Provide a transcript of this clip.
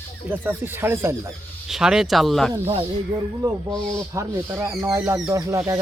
এটা চাচ্ছি 4.5 লাখ। 4.5 লাখ। শোনেন ভাই, এই গরুগুলো বড় বড় ফার্মে তারা 9 লাখ, 10 লাখ,